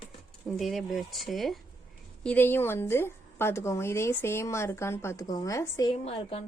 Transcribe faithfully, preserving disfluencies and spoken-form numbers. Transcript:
இந்த இதை இப்படி வச்சு இதையும் வந்து பார்த்துக்கோங்க. இதையும் சேமாக இருக்கான்னு பார்த்துக்கோங்க. சேமாக இருக்கான்னு.